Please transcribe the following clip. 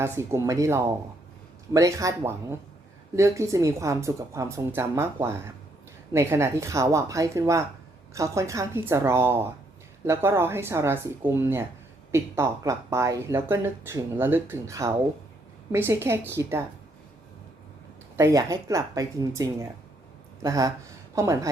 ราศีกุมภ์ไม่ได้รอ ไม่ได้คาดหวัง เลือกที่จะมีความสุขกับความทรงจำมากกว่า ในขณะที่เขาอะไพ่ขึ้นว่าเขาค่อนข้างที่จะรอ แล้วก็รอให้ชาวราศีกุมภ์เนี่ยติดต่อกลับไป แล้วก็นึกถึงระลึกถึงเขา ไม่ใช่แค่คิดอะแต่อยากให้กลับไปจริงๆอะนะคะเพราะเหมือนไพ่